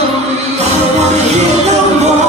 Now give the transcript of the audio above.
I don't wanna hear no more.